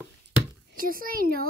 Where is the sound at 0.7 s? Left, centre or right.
Right.